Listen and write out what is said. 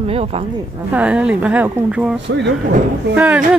没有房顶了，看它里面还有供桌，所以就不能说。但是它。